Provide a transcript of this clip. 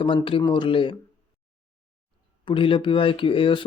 मंत्री मोर्ले. पुढील PYQ.